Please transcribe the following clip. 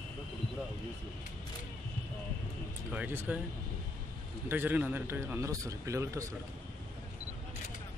కొడుకు కూడా యూఎస్లో. తీసుకో. ఇంటికి జరిగింది, అందరు వస్తారు, పిల్లలు కూడా వస్తారు.